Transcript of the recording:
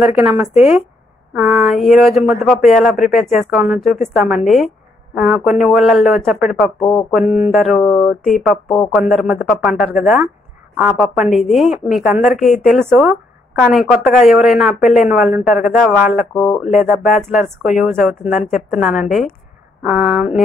అందరికీ నమస్తే. ఈరోజు ముద్దపప్పు ఎలా ప్రిపేర్ చేసుకోవాలో చూపిస్తామండి. కొన్ని ఊళ్ళల్లో చప్పిడి పప్పు, కొందరు తీపప్పు, కొందరు ముద్దపప్పు అంటారు కదా, ఆ పప్పు అండి ఇది. మీకు అందరికీ తెలుసు, కానీ కొత్తగా ఎవరైనా పెళ్ళైన వాళ్ళు ఉంటారు కదా, వాళ్లకు లేదా బ్యాచిలర్స్కు యూజ్ అవుతుందని చెప్తున్నానండి.